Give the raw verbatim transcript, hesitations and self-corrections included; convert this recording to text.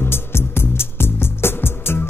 (no speech)